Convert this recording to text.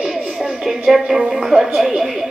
圣君这不客气。